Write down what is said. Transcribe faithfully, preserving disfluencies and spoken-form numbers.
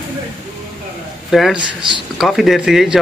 Friends काफ़ी देर से यही।